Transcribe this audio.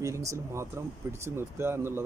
ഫീലിങ്സിൽ മാത്രം പിടിച്ചു നിർത്തുക എന്നുള്ളത്.